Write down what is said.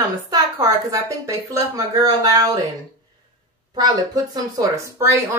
On the stock card, because I think they fluffed my girl out and probably put some sort of spray on.